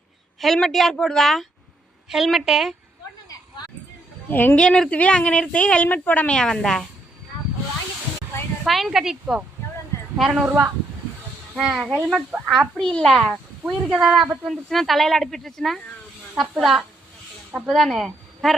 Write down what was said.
Helmet யார் போடுவா? Helmet எங்கே நிறுத்துவியோ அங்கே நிறுத்தி. ஹெல்மெட் போடாமையா வந்த? ஃபைன் கட்டிட்டு போ, 200 ரூவா. ஆ, ஹெல்மெட் அப்படி இல்லை, உயிருக்கு ஏதாவது ஆபத்து வந்துருச்சுன்னா, தலையில் அடிப்பிட்டுருச்சுன்னா தப்பு தான், தப்பு தானே.